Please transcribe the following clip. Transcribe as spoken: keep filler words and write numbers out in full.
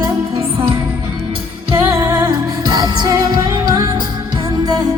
같았어. Yeah. 아침을 먹는데.